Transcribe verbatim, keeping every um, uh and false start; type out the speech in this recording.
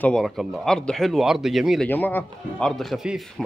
تبارك الله. عرض حلو، عرض جميل يا جماعة، عرض خفيف.